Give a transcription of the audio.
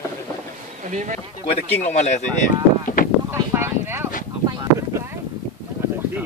อันนี้ไม่ กลัวจะกิ้งลงมาเลยสิ ไปอีกแล้ว